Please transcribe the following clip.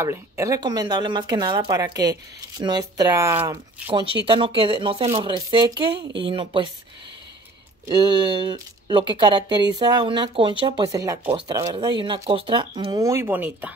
Es recomendable más que nada para que nuestra conchita no se nos reseque y no, pues, lo que caracteriza a una concha pues es la costra, ¿verdad? Y una costra muy bonita.